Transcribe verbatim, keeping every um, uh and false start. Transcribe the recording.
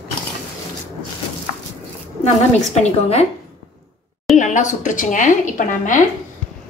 நல்லா மிக்ஸ் பண்ணிக்கோங்க. நல்லா சுட்டுருச்சுங்க. இப்போ நாம்